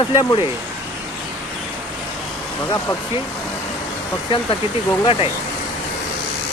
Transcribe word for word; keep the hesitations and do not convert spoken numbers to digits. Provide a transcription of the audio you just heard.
असल्यामुळे बघा पक्षी, पक्ष्यांचा किती गोंगाट आहे.